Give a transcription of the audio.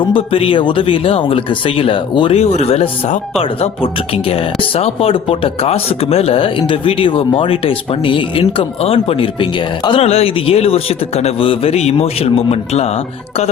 ரொம்ப பெரிய உதவியில அவங்களுக்கு செய்யல, ஒரே ஒரு வேளை சாப்பாடு தான் போட்டிருக்கீங்க. சாப்பாடு போட்ட காசுக்கு மேல இந்த வீடியோவை மானிட்டைஸ் பண்ணி இன்கம் ஏர்ன் பண்ணிருப்பீங்க. அதனால இது 7 வருஷத்து கனவு, வெரி இமோஷனல் மூமெண்ட்லாம் கதை.